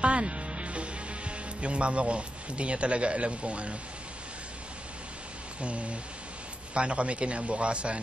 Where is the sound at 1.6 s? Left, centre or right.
Right.